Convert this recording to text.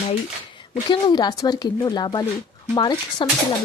ముఖ్యంగా ఈ రాశి వారికి ఎన్నో లాభాలు, మానసిక సమస్యలు.